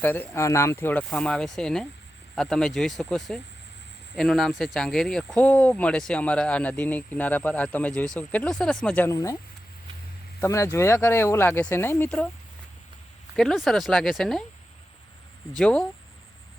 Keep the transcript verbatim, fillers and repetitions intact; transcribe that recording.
નામથી ઓળખવામાં આવે છે એને. આ તમે જોઈ શકો છો, એનું નામ છે ચાંગેરી. એ ખૂબ મળે છે અમારા આ નદીની કિનારા પર. આ તમે જોઈ શકો, કેટલું સરસ મજાનું ને, તમને જોયા કરે એવું લાગે છે નહીં મિત્રો? કેટલું સરસ લાગે છે ને? જુઓ.